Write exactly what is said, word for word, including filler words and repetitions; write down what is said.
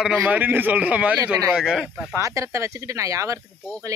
மாதிரின்னு சொல்ற மாதிரி சொல்றாங்க. இப்ப பாத்திரத்தை வச்சுக்கிட்டு நான் வியாபாரத்துக்கு போகல.